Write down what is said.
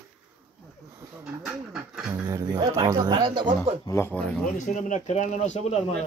Bu yerda yoqda oldida mana buloq bor ekan. Bunisini mana krandan olsa bo'ladi mana.